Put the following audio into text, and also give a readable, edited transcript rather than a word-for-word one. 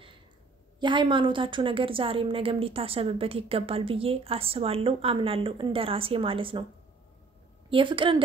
የሃይማኖታችሁ ነገር ዛሬም ነገም ሊታሰብበት ይገባል ብዬ አስባለሁ፣ አምናለሁ፣ እንደ ራሴ ማለት ነው። የፍቅርን።